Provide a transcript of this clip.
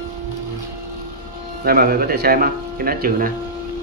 Đây mọi người có thể xem á, cái nét chữ này.